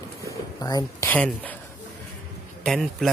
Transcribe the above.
9, 10, 10 plus.